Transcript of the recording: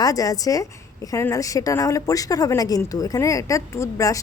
আছে এখানে, নাহলে সেটা না হলে পরিষ্কার হবে না। কিন্তু এখানে একটা টুথব্রাশ।